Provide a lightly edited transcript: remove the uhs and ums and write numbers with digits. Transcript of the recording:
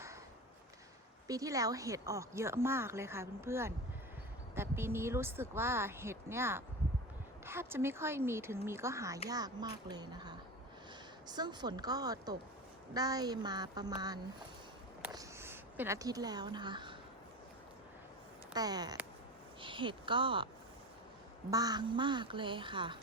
ปีที่แล้วเห็ดออกเยอะมากเลยค่ะเพื่อนๆ แต่ปีนี้รู้สึกว่าเห็ดเนี่ย แทบจะไม่ค่อยมีถึงมีก็หายากมากเลยนะคะ ซึ่งฝนก็ตกได้มาประมาณ เป็นอาทิตย์แล้วนะคะ แต่เห็ดก็บางมากเลยค่ะ